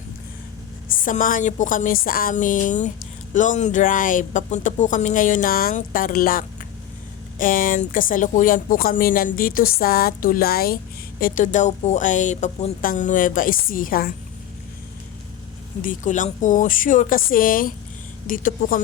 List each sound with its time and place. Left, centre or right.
0.9 s speech: left
15.8 s speech: left